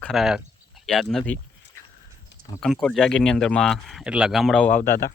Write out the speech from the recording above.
ખરા યાદ નથી, પણ કણકોટ જાગીરની અંદરમાં એટલા ગામડાઓ આવતા હતા.